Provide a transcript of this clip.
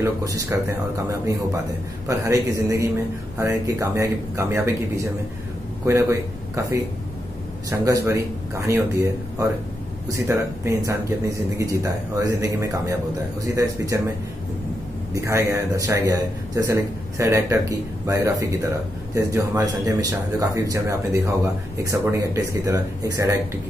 लोग कोशिश करते हैं और कामयाब नहीं हो पाते हैं, पर हर एक की ज़िंदगी में, हर एक की कामयाबी के पीछे में कोई ना कोई काफ़ी संघर्ष भरी कहानी होती है और उसी तरह अपने इंसान की अपनी ज़िंदगी जीता है और ज़िंदगी में कामयाब होता है। उसी तरह इस पिक्चर में दिखाया गया है, दर्शाया गया है, जैसे like sad actor की बायोग्राफी की तरह, जैसे जो हमारे संजय मिश्रा, जो काफ़ी पिक्चर में आपने देखा होगा, एक सपोर्टिंग एक्टर्स की तरह, एक सैड एक्टर।